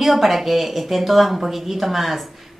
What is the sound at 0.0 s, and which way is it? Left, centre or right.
A woman's voice, centre.